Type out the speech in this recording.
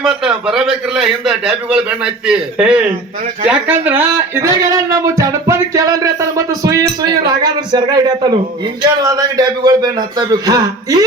ಮತ್ತ ಬರಬೇಕ್ರಲ್ಲ ಹಿಂದ ಡ್ಯಾಬಿಗಳು ಬೆಣ್ಣ ಹತ್ತಿ. ಏ, ಯಾಕಂದ್ರ ಇದೇ ನಮ್ಮ ಜನಪದ ಕೇಳಲ್ರಿ ಅಂತ ಮತ್ತೆ ಸುಯಿ ಸುಯಿ ರಾಗಾದ್ರ ಸೆರ್ಗ ಹಿಡಿಯತನು. ಇಂಜನ್ ಆದಾಗ ಡ್ಯಾಬಿಗಳು ಬೆಣ್ಣ ಹತ್ತಬೇಕು. ಈ.